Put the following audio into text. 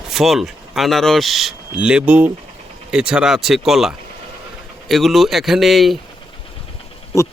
ফল আনারস, লেবু, এছাড়া আছে কলা, এগুলো এখানেই।